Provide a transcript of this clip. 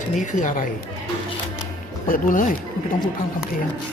นี่คืออะไร เปิดดูเลยไม่ต้องพูดพร่ำทำเพลง